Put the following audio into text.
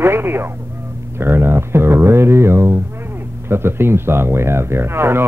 Radio. Turn off the radio. That's a theme song we have here. Turn